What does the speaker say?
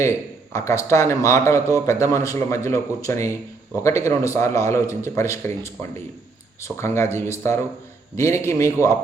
ఆ కష్టాన్ని మాటలతో పెద్ద మనుషుల మధ్యలో కూర్చొని ఒకటికి రెండు సార్లు ఆలోచించి పరిష్కరించుకోండి. సుఖంగా జీవిస్తారు. దీనికి మీకు.